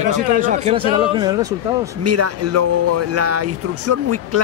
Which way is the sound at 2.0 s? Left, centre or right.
Right.